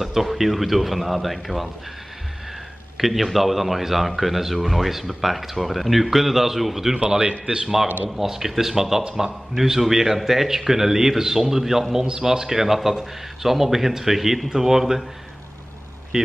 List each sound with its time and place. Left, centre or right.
0.0 s a man's voice: centre
3.0 s a man's voice: centre
7.2 s speech: right
8.2 s a man's voice: centre